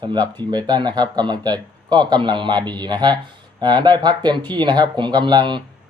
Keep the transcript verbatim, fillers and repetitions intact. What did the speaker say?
สำหรับทีมไบรตันนะครับกำลังใจก็กำลังมาดีนะฮะได้พักเต็มที่นะครับผมกำลัง